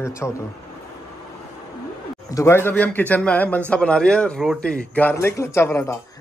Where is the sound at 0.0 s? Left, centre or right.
Centre.